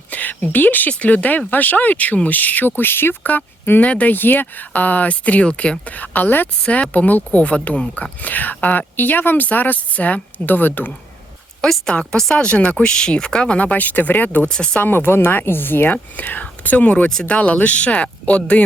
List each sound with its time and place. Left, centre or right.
0.1 s a sound: left
0.9 s speech: left
3.2 s speech: left
11.6 s a woman's voice: centre
12.1 s speech: centre; by 14.4 s left
14.4 s speech: centre
14.8 s speech: left